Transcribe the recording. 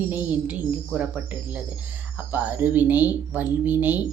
என்று இங்கு கூறப்பட்டுள்ளது. அப்போ அருவினை, வல்வினை.